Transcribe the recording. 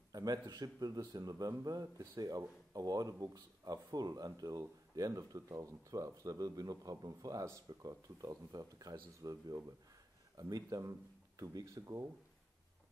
I met the shipbuilders in November. They say our order books are full until the end of 2012. So there will be no problem for us because 2012 the crisis will be over. I meet them 2 weeks ago.